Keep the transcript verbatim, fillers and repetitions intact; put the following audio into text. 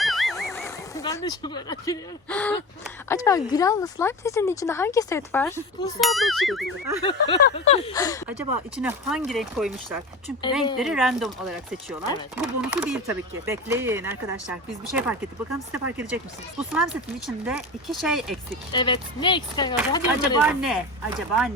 Ben de çok merak ediyorum. Acaba Gülal'la slime setinin içinde hangi set var? Buse abla çıktı. Acaba içine hangi renk koymuşlar? Çünkü Evet. renkleri random olarak seçiyorlar. Evet. Bu bonusu değil tabii ki. Bekleyin arkadaşlar. Biz bir şey fark ettik. Bakalım siz de fark edecek misiniz? Bu slime setin içinde iki şey eksik. Evet. Ne eksik arkadaşlar? Hadi yorumlara yazın. Acaba ne? Acaba